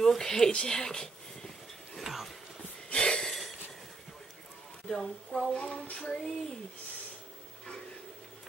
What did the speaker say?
You okay, Jack? Yeah. Don't grow on trees.